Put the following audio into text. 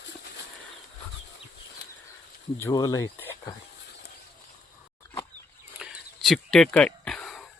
ಜೋಲೈತೆ ಕಾಯಿ, ಚಿಟ್ಟೆಕಾಯಿ.